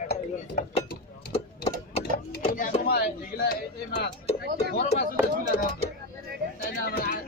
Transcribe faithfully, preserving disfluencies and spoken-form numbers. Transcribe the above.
সময় এগুলা এই মাছ বড় মাছ হলে। তাই না?